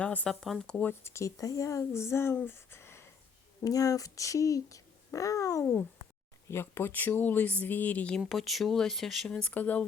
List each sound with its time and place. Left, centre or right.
0.0 s speech: centre
0.3 s speech: centre
0.7 s speech: centre
1.0 s speech: left
2.5 s a sound: left
3.6 s speech: left
6.5 s speech: left
8.2 s speech: centre
9.3 s speech: centre